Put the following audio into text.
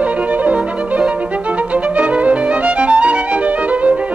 (no speech)